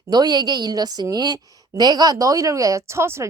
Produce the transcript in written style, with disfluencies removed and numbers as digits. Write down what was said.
너희에게 일렀으니 내가 너희를 위하여 처소를.